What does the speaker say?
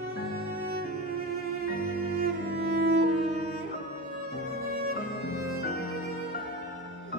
(no speech)